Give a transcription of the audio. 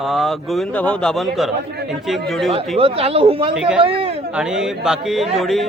गोविंदभाऊ दाभणकर यांची एक जोडी होती, ठीक आहे. आणि बाकी जोडी.